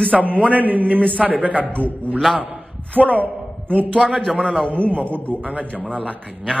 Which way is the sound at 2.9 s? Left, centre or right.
Left.